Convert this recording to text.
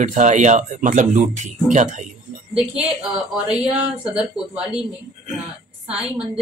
था या मतलब लूट थी, क्या था ये? देखिए, औरैया सदर कोतवाली में साईं मंदिर।